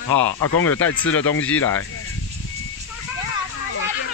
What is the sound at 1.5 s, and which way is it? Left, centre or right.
Speech, centre.